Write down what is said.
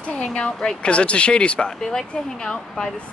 To hang out right Because it's a shady spot. They like to hang out by the